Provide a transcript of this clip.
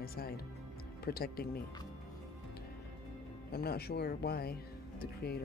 Side, protecting me. I'm not sure why the Creator.